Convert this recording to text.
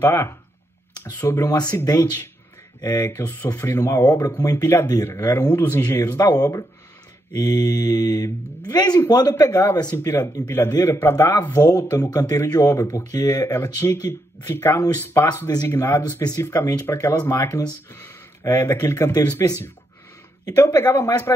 Sobre um acidente que eu sofri numa obra com uma empilhadeira. Eu era um dos engenheiros da obra e de vez em quando eu pegava essa empilhadeira para dar a volta no canteiro de obra, porque ela tinha que ficar num espaço designado especificamente para aquelas máquinas daquele canteiro específico. Então eu pegava mais para